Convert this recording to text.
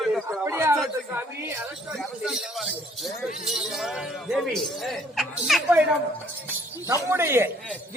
அப்படியே ஆகட்டும் சாமி. தேவி, இப்ப நம்முடைய.